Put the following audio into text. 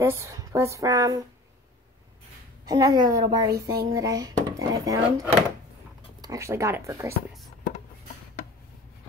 This was from another little Barbie thing that I found. I actually got it for Christmas.